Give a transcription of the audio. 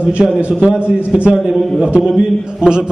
Надзвичайній ситуації спеціальний автомобіль може.